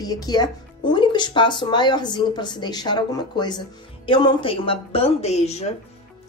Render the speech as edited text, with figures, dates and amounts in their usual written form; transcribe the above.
Que é o único espaço maiorzinho para se deixar alguma coisa. Eu montei uma bandeja.